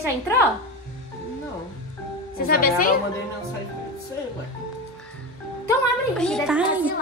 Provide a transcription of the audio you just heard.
Já entrou? Não. Você sabe a senha? Eu mandei mensagem pra você, ué. Então abre aí, deve estar, sei lá.